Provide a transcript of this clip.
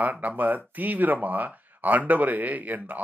நம்ம தீவிரமா ஆண்டவரே என்